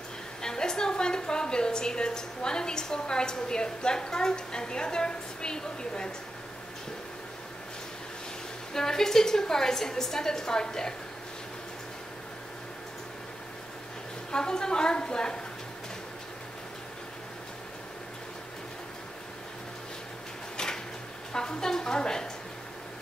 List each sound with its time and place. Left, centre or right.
0.4 s a woman's voice: centre
8.7 s a woman's voice: centre
14.3 s a woman's voice: centre
20.5 s a sound: centre
21.3 s a woman's voice: centre